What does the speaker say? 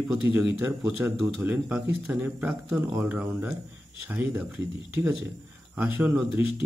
প্রতিযোগিতার প্রচার দূত হলেন পাকিস্তানের প্রাক্তন অলরাউন্ডার শাহিদ আফ্রিদি। ঠিক আছে, আসন ও দৃষ্টি।